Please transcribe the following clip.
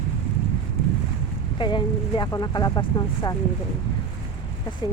Kaya hindi ako nakalabas ng Sunday. Kasi